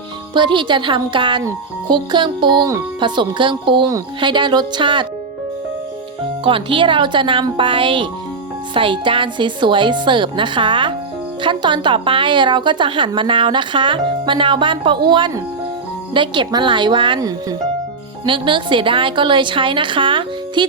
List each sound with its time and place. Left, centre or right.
0.3 s speech: centre
6.4 s speech: right